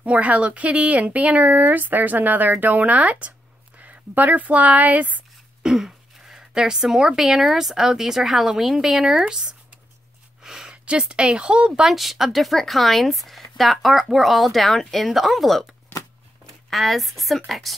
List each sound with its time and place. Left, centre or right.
0.0 s speech: right
5.6 s speech: centre
10.4 s a woman's voice: centre
11.9 s speech: centre
16.7 s speech: centre